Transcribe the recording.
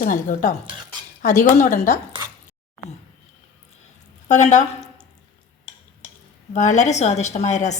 നൽകും കേട്ടോ. അധികമൊന്നും ഇടണ്ട. അപ്പോൾ കണ്ടോ, വളരെ സ്വാദിഷ്ടമായ രസം.